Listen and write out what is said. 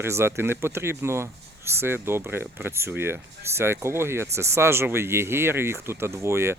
Різати не потрібно, все добре працює. Вся екологія — це сажовий, єгери, їх тут двоє.